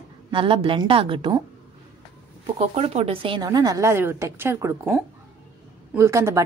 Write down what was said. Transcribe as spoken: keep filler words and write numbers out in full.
நல்லா பிளெண்ட் ஆகட்டும். இப்போ கொக்கோ பவுடர் சேர்ந்தோன்னா நல்லா அது ஒரு டெக்ஸ்சர் கொடுக்கும் உங்களுக்கு. அந்த.